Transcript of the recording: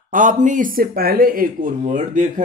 आपने इससे पहले एक और वर्ड देखा।